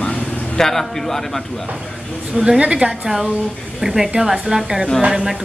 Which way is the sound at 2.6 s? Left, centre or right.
Right.